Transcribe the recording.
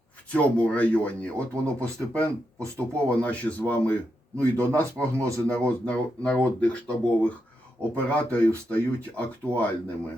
В цьому районі. От воно поступово наші з вами, ну і до нас прогнози народних штабових операторів стають актуальними.